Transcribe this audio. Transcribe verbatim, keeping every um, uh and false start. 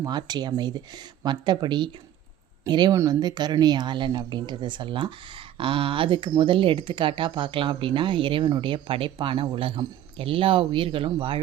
மாற்றி அமையுது. மற்றபடி இறைவன் வந்து கருணையாளன் அப்படின்றத சொல்லலாம். அதுக்கு முதல்ல எடுத்துக்காட்டாக பார்க்கலாம் அப்படின்னா இறைவனுடைய படைப்பான உலகம். எல்லா உயிர்களும் வாழ்.